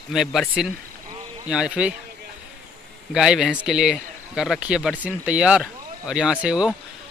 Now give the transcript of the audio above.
में बरसिन यहाँ पे गाय भैंस के लिए कर रखी है बरसिन तैयार, और यहाँ से वो।